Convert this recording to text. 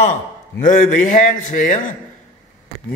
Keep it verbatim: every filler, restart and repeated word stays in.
Người bị hen suyễn.